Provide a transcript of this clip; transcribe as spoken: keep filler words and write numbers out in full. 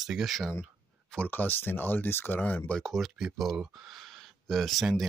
Investigation forecasting all this crime by Kurd people, uh, sending.